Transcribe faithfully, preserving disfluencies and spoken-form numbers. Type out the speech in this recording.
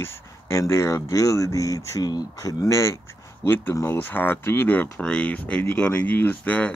And their ability to connect with the Most High through their praise, and you're gonna use that.